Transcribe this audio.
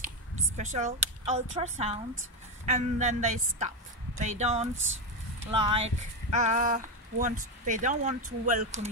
Special ultrasound, and then they stop. They don't want to welcome.